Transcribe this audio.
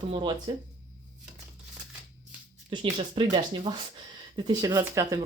Році. Точніше, з прийдешнім вас 2025.